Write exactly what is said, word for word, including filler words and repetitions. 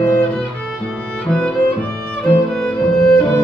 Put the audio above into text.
(no speech)